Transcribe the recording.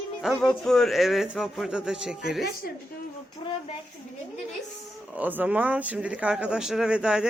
Ha, vapur, evet, vapurda da çekeriz. Arkadaşlar, bugün vapura belki binebiliriz. O zaman şimdilik arkadaşlara veda edelim.